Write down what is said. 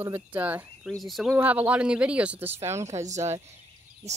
A little bit breezy. So we will have a lot of new videos with this phone because this